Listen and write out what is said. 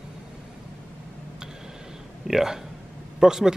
Yeah, approximately.